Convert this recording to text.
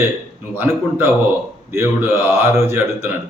నువ్వు అనుకుంటావో దేవుడు ఆ రోజే అడుగుతున్నాడు.